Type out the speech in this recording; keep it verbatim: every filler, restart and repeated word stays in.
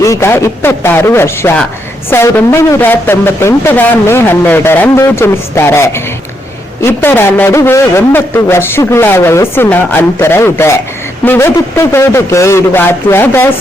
ಈಗ ಇಪ್ಪತ್ತಾರು ವರ್ಷ. ಸಾವಿರದ ಒಂಬೈನೂರ ತೊಂಬತ್ತೆಂಟರ ಮೇ ಹನ್ನೆರಡರಂದು ಜನಿಸುತ್ತಾರೆ. ಇಬ್ಬರ ನಡುವೆ ಒಂಬತ್ತು ವರ್ಷಗಳ ವಯಸ್ಸಿನ ಅಂತರ ಇದೆ. ನಿವೇದಿತಾ ಗೌಡಗೆ ಇರುವ ಅತಿಯಾದ.